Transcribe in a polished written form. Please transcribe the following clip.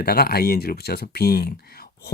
에다가 ing를 붙여서 being.